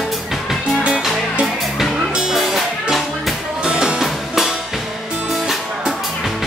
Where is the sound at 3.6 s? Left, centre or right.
Centre.